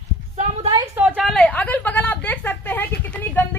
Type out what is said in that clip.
सामुदायिक शौचालय अगल बगल आप देख सकते हैं कि कितनी गंदगी।